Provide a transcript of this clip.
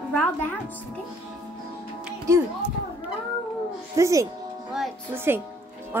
Rob the house, okay? Dude. Listen. What? Listen.